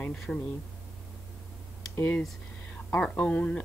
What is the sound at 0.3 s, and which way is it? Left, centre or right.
Speech, centre.